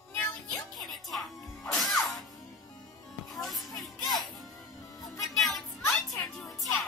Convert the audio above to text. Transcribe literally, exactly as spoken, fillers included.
Now you can attack. Ah! That was pretty good. But now it's my turn to attack.